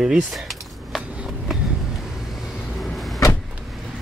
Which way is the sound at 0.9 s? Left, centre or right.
Centre.